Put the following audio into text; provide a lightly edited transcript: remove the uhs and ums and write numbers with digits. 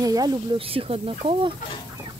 Я люблю всіх однаково.